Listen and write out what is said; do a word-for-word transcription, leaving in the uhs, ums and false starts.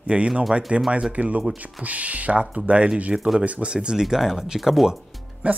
E aí não vai ter mais aquele logotipo chato da L G toda vez que você desliga ela. Dica boa. Nessa